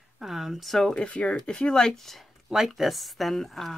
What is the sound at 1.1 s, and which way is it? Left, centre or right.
Speech, left.